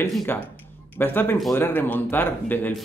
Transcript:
Bélgica? ¿Verstappen podrá remontar desde el